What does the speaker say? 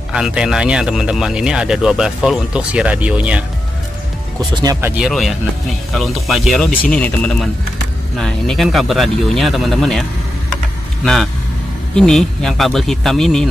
Antenanya teman-teman, ini ada 12 volt untuk si radionya, khususnya Pajero ya. Nah nih kalau untuk Pajero di sini nih teman-teman. Nah ini kan kabel radionya teman-teman ya. Nah ini yang kabel hitam ini.